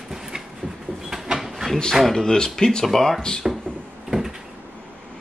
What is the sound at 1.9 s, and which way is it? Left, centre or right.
Speech, centre.